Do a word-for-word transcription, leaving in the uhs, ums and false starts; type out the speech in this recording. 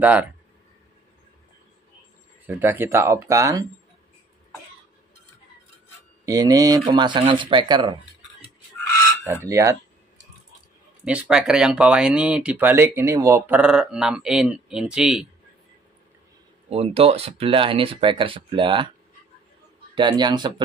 Bentar. Sudah kita off-kan. Ini pemasangan speaker. Bisa dilihat. Ini speaker yang bawah ini dibalik, ini woofer enam in, inci. Untuk sebelah ini speaker sebelah. Dan yang sebelah